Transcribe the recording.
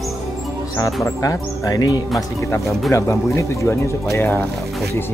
Sangat merekat. Nah, ini masih kita bambu. Nah, bambu ini tujuannya supaya posisi.